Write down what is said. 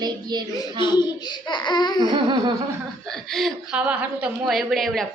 લઈ દઈએ એનું ખાવા હાટું તો મો એવડા એવડા.